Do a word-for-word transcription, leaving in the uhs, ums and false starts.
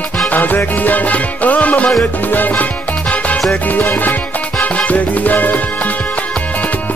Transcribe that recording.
Azekia, oh mama yekia, Zekia, Zekia.